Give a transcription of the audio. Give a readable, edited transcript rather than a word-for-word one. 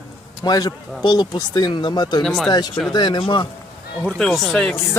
Майже полупустий наметове містечко, Нема нічого. людей нема. Гурти взагалі якісь.